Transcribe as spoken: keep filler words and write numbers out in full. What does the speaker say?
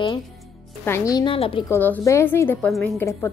Pestañina, la aplico dos veces y después me encrespo.